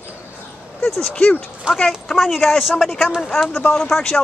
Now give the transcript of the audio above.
This is cute. Okay, come on, you guys. Somebody come out of the Baldwin Park shelter.